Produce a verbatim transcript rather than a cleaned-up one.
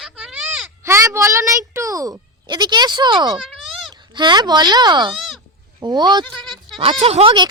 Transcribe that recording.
হ্যাঁ বলো না একটু, এদিকে এসো। হ্যাঁ বলো। ও আচ্ছা হোক।